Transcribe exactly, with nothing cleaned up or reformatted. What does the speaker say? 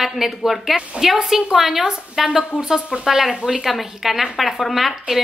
Networker. Llevo cinco años dando cursos por toda la República Mexicana para formar